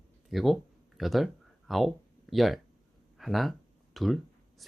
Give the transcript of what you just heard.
일곱, 여덟, 아홉, 열. 하나, 둘,